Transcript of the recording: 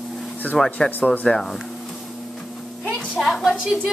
This is why Chet slows down. Hey Chet, what you